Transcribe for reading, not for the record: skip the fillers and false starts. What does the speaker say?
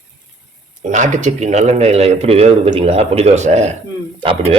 நாட்டுச்சக்கு நல்லெண்ணெயில் எப்படி வேகுது பார்த்தீங்களா பொடி தோசை? அப்படி.